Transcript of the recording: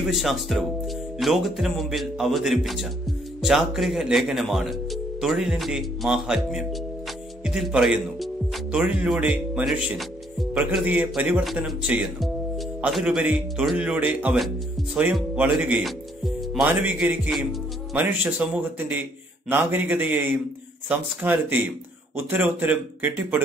ദൈവശാസ്ത്രവും ലോകത്തിനു മുമ്പിൽ അവതരിപ്പിച്ച ചാക്രിക ലേഖനമാണ് തൊഴിലിന്റെ മാഹാത്മ്യം. ഇതിൽ പറയുന്നു, തൊഴിലിലൂടെ മനുഷ്യൻ പ്രകൃതിയെ പരിവർത്തനം ചെയ്യുന്നു. അതിലുപരി തൊഴിലിലൂടെ അവൻ സ്വയം വളരുകയും മാനവീകരിക്കുകയും മനുഷ്യ സമൂഹത്തിന്റെ നാഗരികതയെയും സംസ്കാരത്തെയും ഉത്തരോത്തരം കെട്ടിപ്പടുക്കുകയും.